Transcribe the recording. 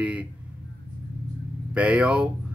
Baio.